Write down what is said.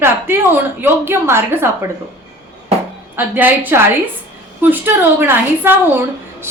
प्राप्ती होऊन योग्य मार्ग सापडतो. अध्याय 40. कुष्ठरोग नाहीसा होऊन.